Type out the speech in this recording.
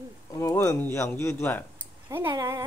โอ้ยมียางยืดด้วย ไหนไหนไหน